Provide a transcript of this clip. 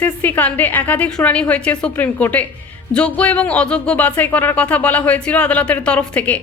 SSC কাণ্ডে একাধিক শুনানি হয়েছে সুপ্রিম কোর্টে। যোগ্য এবং অযোগ্য বাছাই করার কথা বলা হয়েছিল আদালতের তরফ থেকে।